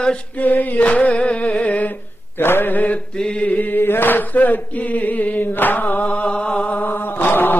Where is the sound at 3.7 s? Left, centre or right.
Left.